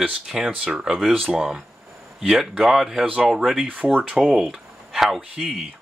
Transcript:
This cancer of Islam. Yet God has already foretold how He